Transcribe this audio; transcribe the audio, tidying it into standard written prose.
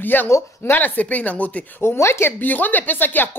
Yango ngai nasepeli nango te. Au moins ke bureau nde epesaki.